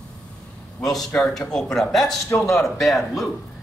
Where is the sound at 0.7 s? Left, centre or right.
Centre.